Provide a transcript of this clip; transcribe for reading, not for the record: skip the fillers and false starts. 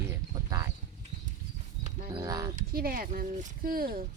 บ่ตาย บัดนี้ นั่นล่ะ ที่แรกนั่นคือ